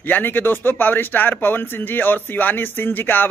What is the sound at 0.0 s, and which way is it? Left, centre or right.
Speech, left.